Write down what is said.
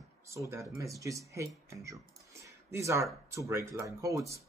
So that the message is, hey Andrew. These are two breakline codes.